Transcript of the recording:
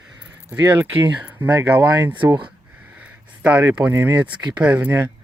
Wielki, mega łańcuch, stary po niemiecki pewnie.